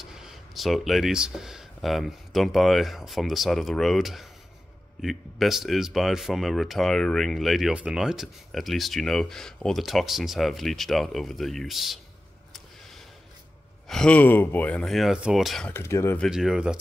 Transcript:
So ladies, don't buy from the side of the road. Best is buy it from a retiring lady of the night. At least you know all the toxins have leached out over the use. Oh boy, and here I thought I could get a video that